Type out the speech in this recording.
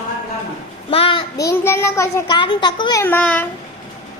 మా దీంట్లో కొంచెం కారం తక్కువేమా.